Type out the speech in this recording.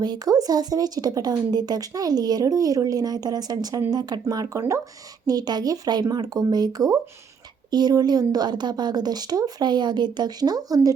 ಸಾಸಿವೆ ಚಿಟಪಟ ಅಂದಿದ ತಕ್ಷಣ ಇಲ್ಲಿ 2 ಈರುಳ್ಳಿನ ಈ ಥರ ಸಣ್ಣ ಸಣ್ಣದಾಗಿ ಕಟ್ ಮಾಡಿಕೊಂಡು ನೀಟಾಗಿ ಫ್ರೈ ಮಾಡ್ಕೊಬೇಕು. ಈರುಳ್ಳಿ ಒಂದು ಅರ್ಧ ಭಾಗದಷ್ಟು ಫ್ರೈ ಆಗಿದ ತಕ್ಷಣ ಒಂದು